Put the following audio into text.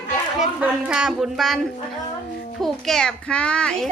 เฮ็ดบุญค่ะ บุญบ้านภูแกบค่ะ